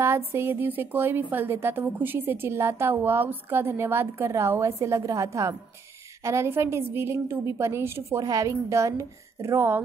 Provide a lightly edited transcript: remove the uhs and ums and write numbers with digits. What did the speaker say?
से यदि उसे कोई भी फल देता तो वो खुशी से चिल्लाता हुआ उसका धन्यवाद कर रहा हो, ऐसे लग रहा था। An elephant is willing to be punished for having done wrong.